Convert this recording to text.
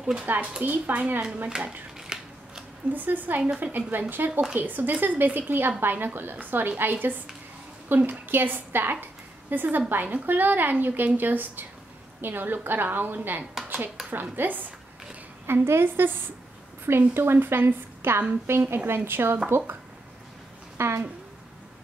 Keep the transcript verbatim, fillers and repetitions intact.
Could that be? Find an animal that this is kind of an adventure. Okay, so this is basically a binocular. Sorry, I just couldn't guess that. This is a binocular, and you can just, you know, look around and check from this. And there's this Flinto and Friends camping adventure book, and